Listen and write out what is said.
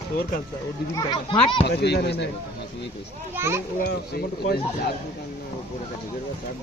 ওর কাছে ও দিদিন টাকা। মাঠ। বেশি জানে না। খালি ওরা আমার কয়ছে।